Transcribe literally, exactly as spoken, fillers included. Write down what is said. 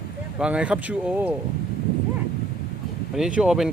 ว่าไงครับชูโอ วันนี้ชูโอเป็น